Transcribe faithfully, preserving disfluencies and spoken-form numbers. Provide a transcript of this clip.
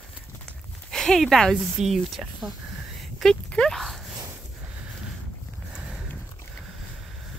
Hey, that was beautiful. Good girl.